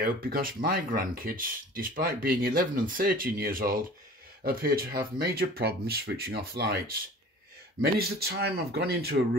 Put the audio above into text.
Because my grandkids, despite being 11 and 13 years old, appear to have major problems switching off lights. Many's the time I've gone into a room.